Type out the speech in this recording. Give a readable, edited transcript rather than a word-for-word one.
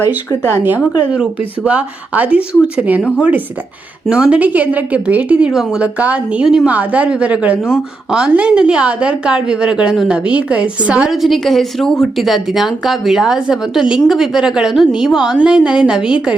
ಪರಿಷ್ಕೃತ ನಿಯಮಗಳನ್ನು ರೂಪಿಸುವ ಅಧಿಸೂಚನೆಯನ್ನು ಹೊರಡಿಸಿದೆ. ನೋಂದಣಿ ಕೇಂದ್ರಕ್ಕೆ ಭೇಟಿ ನೀಡುವ ಮೂಲಕ ನೀವು ನಿಮ್ಮ ಆಧಾರ್ ವಿವರಗಳನ್ನು ಆನ್ಲೈನ್ನಲ್ಲಿ ಆಧಾರ್ ಕಾರ್ಡ್ ವಿವರಗಳನ್ನು ನವೀಕರಿಸುವ, ಸಾರ್ವಜನಿಕ ಹೆಸರು, ಹುಟ್ಟಿದ ದಿನಾಂಕ, ವಿಳಾಸ ಮತ್ತು ಲಿಂಗ ವಿವರಗಳನ್ನು ನೀವು ಆನ್ಲೈನ್ನಲ್ಲಿ ನವೀಕರಿಸ.